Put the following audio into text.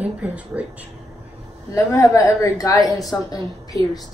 Your parents rich. Never have I ever gotten something pierced.